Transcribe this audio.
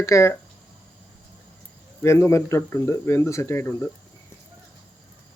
ഒക്കെ വെന്ത് വന്നിട്ടുണ്ട്, വെന്ത് സെറ്റായിട്ടുണ്ട്.